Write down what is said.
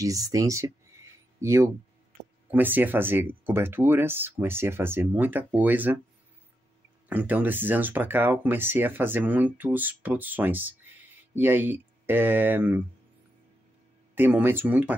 Existência. E eu comecei a fazer coberturas, comecei a fazer muita coisa. Então, desses anos para cá, eu comecei a fazer muitas produções. E aí, tem momentos muito